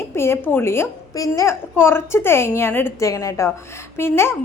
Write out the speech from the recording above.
പിന്നെ പുളിയും പിന്നെ കുറച്ച് തേങ്ങയാണ് എടുത്തേക്കണേ കേട്ടോ. പിന്നെ.